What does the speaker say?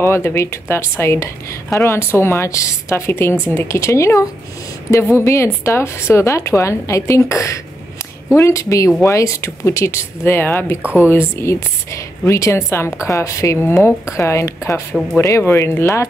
All the way to that side. I don't want so much stuffy things in the kitchen, you know, the vumbi and stuff. So that one, I think wouldn't be wise to put it there because it's written some cafe mocha and cafe whatever and latte.